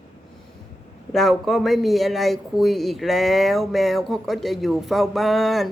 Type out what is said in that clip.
เราก็ไม่มีอะไรคุยอีกแล้ว แมวเขาก็จะอยู่เฝ้าบ้าน